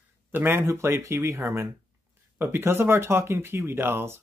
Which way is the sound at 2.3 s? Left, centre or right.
Right.